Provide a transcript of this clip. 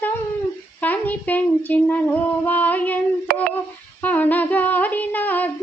కనిపెంచిన లోవాయంతో అణగారిన.